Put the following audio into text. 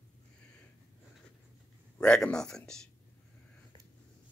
Ragamuffins.